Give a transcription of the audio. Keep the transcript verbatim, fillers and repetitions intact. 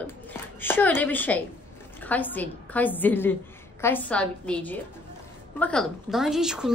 Şöyle bir şey. Kaş zeli, kaş zeli, kaş sabitleyici. Bakalım. Daha önce hiç kullanmadım.